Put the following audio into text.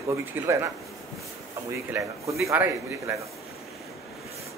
वो भी छील रहा है ना, अब मुझे खिलाएगा, खुद नहीं खा रहा है, मुझे खिलाएगा।